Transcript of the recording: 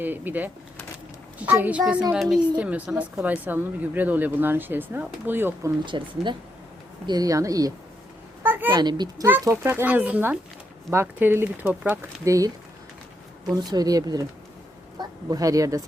Bir de çiçeğe hiç besin vermek istemiyorsanız kolay salınımlı bir gübre de oluyor bunların içerisinde. Bu yok bunun içerisinde. Geri yanı iyi. Yani bitki, toprak en azından bakterili bir toprak değil. Bunu söyleyebilirim. Bu her yerde.